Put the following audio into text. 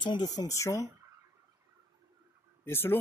De fonction et selon